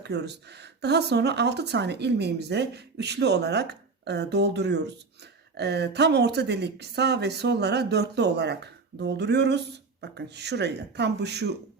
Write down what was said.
Takıyoruz. Daha sonra 6 tane ilmeğimize üçlü olarak dolduruyoruz. Tam orta delik sağ ve sollara dörtlü olarak dolduruyoruz. Bakın şurayı tam bu şu.